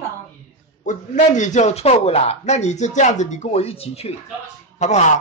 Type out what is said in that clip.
那你就错误了，那你就这样子，你跟我一起去，好不好？